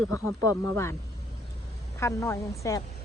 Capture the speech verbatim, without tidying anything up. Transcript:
ผักหอมป้อมเมื่อวาน พันหน่อยยังแซ่บ.